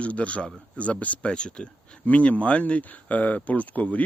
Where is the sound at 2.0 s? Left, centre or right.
Left.